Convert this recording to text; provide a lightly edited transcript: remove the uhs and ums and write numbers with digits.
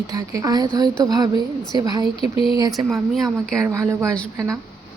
থাকে। আয়াত হয়তো ভাবে যে ভাইকে পেয়ে গেছে মামি, আমাকে আর ভালোবাসবে না।